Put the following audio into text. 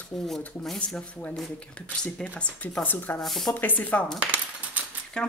Trop mince, là, il faut aller avec un peu plus épais parce que vous pouvez passer au travers. Faut pas presser fort, hein. Quand